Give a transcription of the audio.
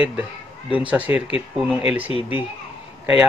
Dun sa circuit po ng LCD. Kaya